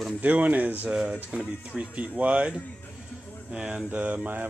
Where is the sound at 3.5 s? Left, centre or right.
Centre.